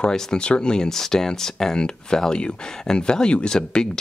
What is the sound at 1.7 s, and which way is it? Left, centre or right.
Speech, left.